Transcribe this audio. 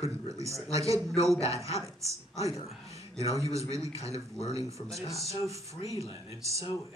Couldn't really sing. Like, he had no bad habits either. You know, he was really kind of learning from scratch. But it's so free, Lin. It's so.